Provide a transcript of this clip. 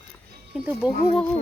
কিন্তু বহু বহু।